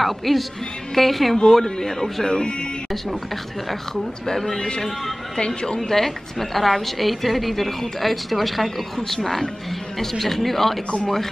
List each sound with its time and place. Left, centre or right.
0.0 s a woman's voice: centre
1.3 s speech: centre
2.2 s a woman's voice: left
4.6 s a woman's voice: left
5.8 s a woman's voice: centre